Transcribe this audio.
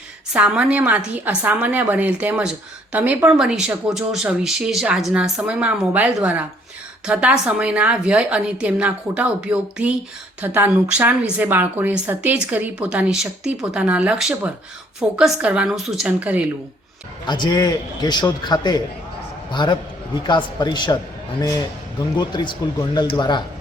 સામાન્યમાંથી અસામાન્ય બનેલ તેમજ તમે પણ બની શકો છો સવિશેષ. આજના સમયમાં મોબાઈલ દ્વારા થતા સમયના વ્યય અને તેમના ખોટા ઉપયોગથી થતા નુકસાન વિશે બાળકોને સતેજ કરી પોતાની શક્તિ, પોતાના લક્ષ્ય પર ફોકસ કરવાનું સૂચન કરેલું. આજે કેશોદ ખાતે ભારત વિકાસ પરિષદ અને ગંગોત્રી સ્કૂલ ગોંડલ દ્વારા.